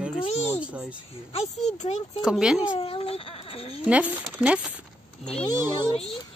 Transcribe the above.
Very small size here. I see drinks in Combien? There. I like drinks. 9? 9? €9.